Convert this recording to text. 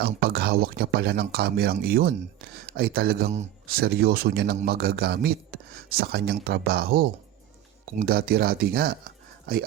Ang paghawak niya pala ng kamerang iyon ay talagang seryoso niya nang magagamit sa kanyang trabaho. Kung dati-rati nga ay